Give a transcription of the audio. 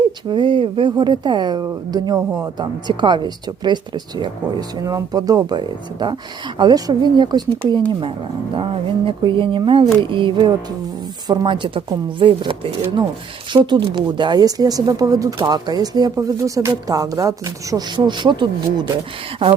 Ви горите до нього там цікавістю, пристрастю якоюсь, він вам подобається, да? Але що він якось нікує не меле, да? Він нікує не меле, і ви от в форматі такому вибрати, ну, що тут буде, а якщо я себе поведу так, а якщо я поведу себе так, да? То що тут буде?